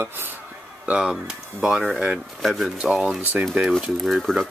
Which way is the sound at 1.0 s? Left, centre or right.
Centre.